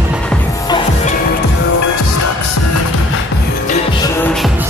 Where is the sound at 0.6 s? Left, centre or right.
Centre.